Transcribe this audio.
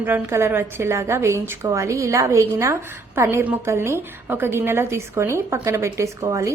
Brown colour వచ్చేలాగా వేయించుకోవాలి. ఇలా వేగిన పన్నీర్ ముక్కల్ని ఒక గిన్నెలో తీసుకొని పక్కన పెట్టేసుకోవాలి.